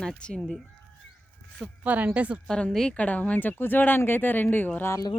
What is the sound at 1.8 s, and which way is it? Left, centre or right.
Speech, right.